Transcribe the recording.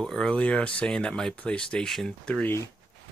Earlier saying that my PlayStation 3